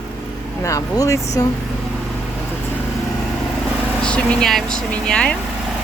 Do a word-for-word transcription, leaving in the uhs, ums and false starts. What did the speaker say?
На вулицю. Тут що міняємо, що міняємо.